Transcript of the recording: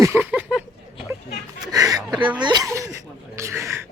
Riami.